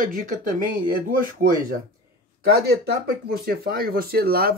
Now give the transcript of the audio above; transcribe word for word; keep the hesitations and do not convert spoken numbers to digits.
A dica também é duas coisas. Cada etapa que você faz, você lava.